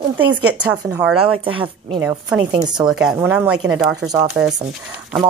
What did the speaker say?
When things get tough and hard, I like to have, you know, funny things to look at. And when I'm like in a doctor's office and I'm